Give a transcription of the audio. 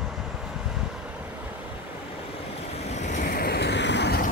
(no speech)